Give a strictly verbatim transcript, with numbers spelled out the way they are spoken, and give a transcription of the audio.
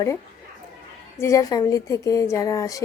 যে যার ফ্যামিলি থেকে যারা আসে।